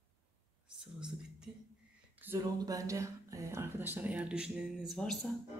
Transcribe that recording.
Sıvısı bitti. Güzel oldu bence. Arkadaşlar eğer düşüneniniz varsa.